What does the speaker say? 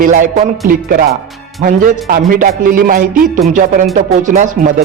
Bell icon click करा, म्हणजेच आम्ही टाकलेली माहिती तुमच्यापर्यंत पोहोचण्यास मदत.